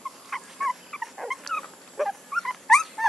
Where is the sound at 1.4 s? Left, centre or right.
Centre.